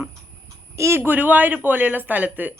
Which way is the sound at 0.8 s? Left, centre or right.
Right.